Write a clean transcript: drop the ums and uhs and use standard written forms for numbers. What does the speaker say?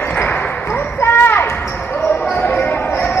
Tutaj!